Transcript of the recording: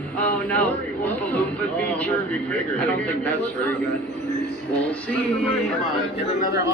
Oh no, Oompa Loompa feature. I don't think that's very good. We'll see. Come on, get another.